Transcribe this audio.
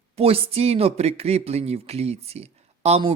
Постійно прикріплені в клітці, а.